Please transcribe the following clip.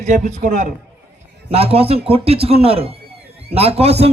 చేపించుకున్నారు, నా కోసం కొట్టించుకున్నారు, నా కోసం.